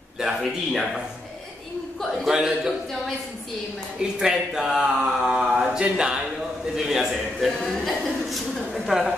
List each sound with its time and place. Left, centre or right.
0.2 s speech: centre
2.2 s a man's voice: centre
4.2 s a man's voice: centre